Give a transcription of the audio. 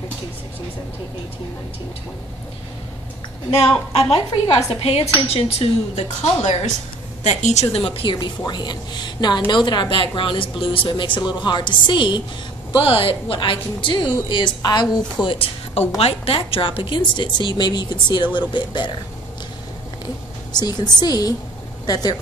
15, 16, 17, 18, 19, 20. Now, I'd like for you guys to pay attention to the colors that each of them appear beforehand. Now, I know that our background is blue, so it makes it a little hard to see, but what I can do is I will put a white backdrop against it so maybe you can see it a little bit better. Okay. So you can see that they're